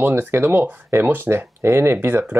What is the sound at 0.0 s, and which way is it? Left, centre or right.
Speech, right.